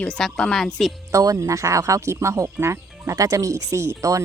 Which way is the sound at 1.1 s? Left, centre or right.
Right.